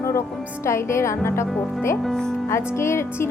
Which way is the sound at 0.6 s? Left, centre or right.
Left.